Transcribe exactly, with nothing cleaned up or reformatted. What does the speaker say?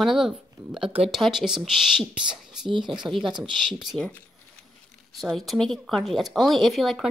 One of the a good touch is some sheeps. See, so you got some sheeps here. So to make it crunchy, that's only if you like crunchy.